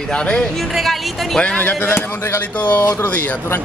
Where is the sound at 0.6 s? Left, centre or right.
Centre.